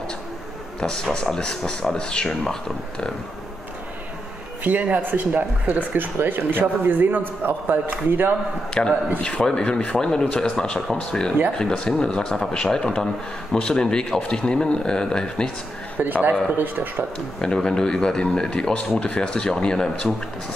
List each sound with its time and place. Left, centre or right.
0.7 s speech: centre
4.9 s speech: right
8.8 s speech: centre
16.0 s speech: right
17.4 s speech: centre